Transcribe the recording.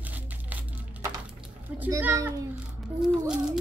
What you got? Ooh.